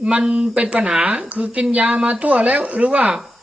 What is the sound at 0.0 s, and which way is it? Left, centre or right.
Speech, right.